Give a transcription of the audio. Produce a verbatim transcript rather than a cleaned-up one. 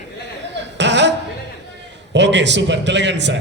Okay, super. Thilakan sir.